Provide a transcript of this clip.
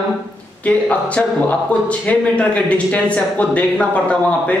के अक्षर को आपको 6 मीटर के डिस्टेंस से आपको देखना पड़ता है वहां पे।